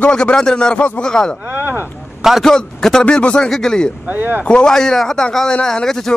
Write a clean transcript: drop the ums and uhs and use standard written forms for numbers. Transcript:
Gobolka Banaadir neerfoos buu ka qaada. Qaarkood katarbiil buu sanka ka geliye. Kuwa waxay yidhahdeen haddaan qaadaynaa hanaga jajabin.